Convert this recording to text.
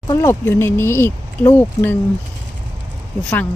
ก็หลบอยู่ในนี้อีกลูกหนึ่ง อยู่ฝั่ง